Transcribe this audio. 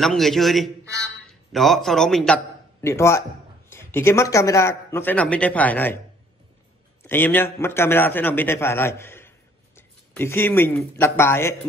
5 người chơi đi. Đó, sau đó mình đặt điện thoại thì cái mắt camera nó sẽ nằm bên tay phải này anh em nhé, mắt camera sẽ nằm bên tay phải này. Thì khi mình đặt bài ấy,